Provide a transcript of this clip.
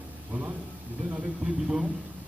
Voilà, ils viennent avec deux bidons.